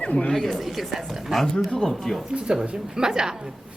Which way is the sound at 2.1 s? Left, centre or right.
Centre.